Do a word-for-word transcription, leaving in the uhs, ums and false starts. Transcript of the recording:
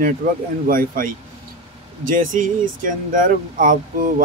Network and wifi. जैसे ही इसके अंदर आप।